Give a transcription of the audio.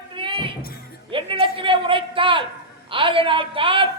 என்னிடத்திலே உரைத்தால், ஆகையினால் தான்.